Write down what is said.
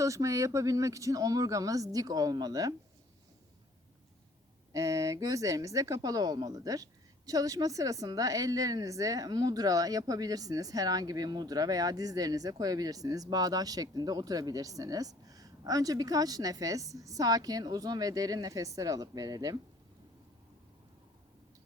Çalışmayı yapabilmek için omurgamız dik olmalı. Gözlerimiz de kapalı olmalıdır. Çalışma sırasında ellerinizi mudra yapabilirsiniz. Herhangi bir mudra veya dizlerinize koyabilirsiniz. Bağdaş şeklinde oturabilirsiniz. Önce birkaç nefes, sakin, uzun ve derin nefesler alıp verelim.